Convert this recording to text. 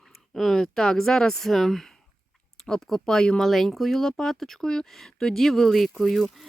Так, зараз обкопаю маленькою лопаточкою, тоді великою.